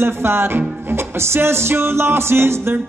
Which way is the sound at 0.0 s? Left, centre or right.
Right.